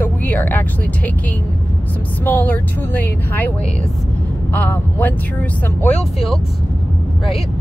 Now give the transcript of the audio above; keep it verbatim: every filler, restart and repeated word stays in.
So we are actually taking some smaller two-lane highways. Um, went through some oil fields, right?